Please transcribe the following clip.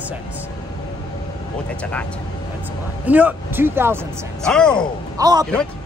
Cents. Oh, that's a lot. That's a lot. No, 2,000 cents. Oh! I'll up You know what?